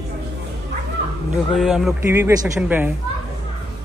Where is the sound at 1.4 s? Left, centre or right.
Centre.